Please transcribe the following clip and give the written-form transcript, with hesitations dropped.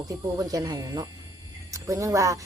ที่ปู่เพิ่นเขียนให้น่ะเนาะ เพิ่นยังว่า